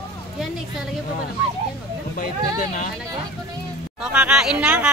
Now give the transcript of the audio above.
Yan, next. Lalagyan pa ba ng magic yan? Wag na. Mabait ka dyan ha. So, kakain na.